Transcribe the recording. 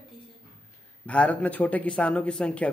भारत में छोटे किसानों की संख्या।